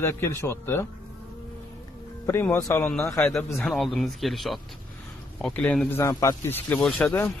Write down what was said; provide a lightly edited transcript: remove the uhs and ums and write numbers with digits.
Haydab kelishyapti. Primo salondan haydab bizani oldimizga kelishyapti. Okalar endi bizani подписчик lar bo'lishadi.